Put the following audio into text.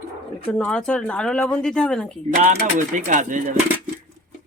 একটু নড়াচড়, আরো লবণ দিতে হবে নাকি? না না, ওইটাই কাজ হয়ে যাবে।